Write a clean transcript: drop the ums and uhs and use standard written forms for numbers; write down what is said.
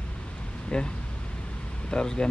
Ya, kita harus ganti.